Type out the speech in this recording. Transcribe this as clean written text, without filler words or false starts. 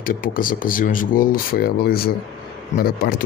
Teve poucas ocasiões de golo, foi à baliza a maior parte.